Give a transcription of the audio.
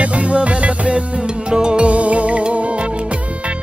නැතිව වැළපෙන්නෝ.